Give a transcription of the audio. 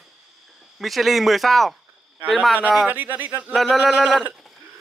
Michelin 10 sao. Lên màn lật.